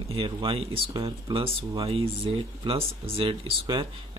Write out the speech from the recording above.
Here y square plus yz plus z square.